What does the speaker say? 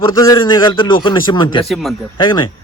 पुरतं जरी निघाल तर लोक नशीब म्हणतात. नशीब म्हणतात. आहे की नाही?